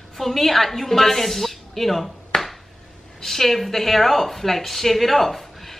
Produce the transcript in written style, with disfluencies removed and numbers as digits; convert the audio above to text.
For me, you manage, you know, shave the hair off, like shave it off.